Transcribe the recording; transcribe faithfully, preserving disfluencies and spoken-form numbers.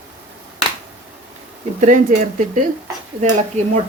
ഇത്രയും ചേർത്തിട്ട് ഇത് ഇളക്കി.